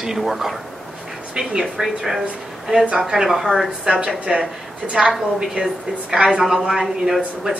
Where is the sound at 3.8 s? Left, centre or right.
Centre.